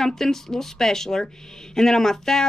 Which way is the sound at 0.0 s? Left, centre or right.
Centre.